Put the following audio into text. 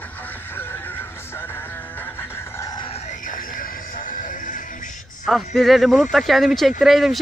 Ah, birilerini bulup da kendimi çektireydim.